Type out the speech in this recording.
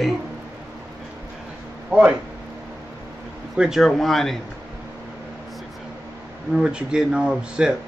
Oi! Quit your whining. I know what you're getting all upset.